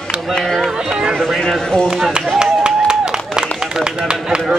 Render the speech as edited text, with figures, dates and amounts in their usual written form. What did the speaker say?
Soler, Nazarenas Olson. Lane number 7 for the